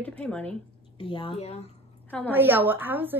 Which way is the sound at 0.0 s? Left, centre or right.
Centre.